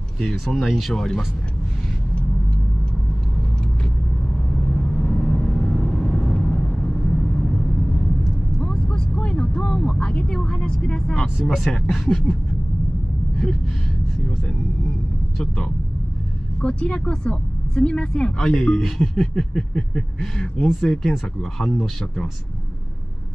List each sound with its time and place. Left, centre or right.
0.2 s speech: centre
0.6 s a sound: centre
0.9 s speech: centre
4.7 s vehicle: left
11.4 s speech: centre
11.9 s a sound: centre
16.6 s speech: left
18.8 s a sound: centre
20.8 s speech: centre